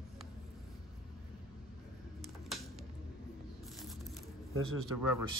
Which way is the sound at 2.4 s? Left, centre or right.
Centre.